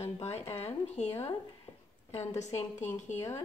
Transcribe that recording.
By m here, and the same thing here.